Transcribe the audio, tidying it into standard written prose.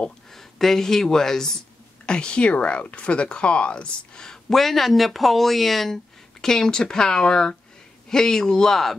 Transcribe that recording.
That he was a hero for the cause. When Napoleon came to power, he loved